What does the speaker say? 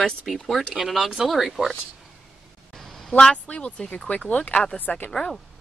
USB port, and an auxiliary port. Lastly, we'll take a quick look at the second row.